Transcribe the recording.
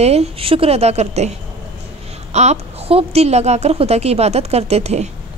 शुक्र अदा करते। आप खूब दिल लगाकर खुदा की इबादत करते थे।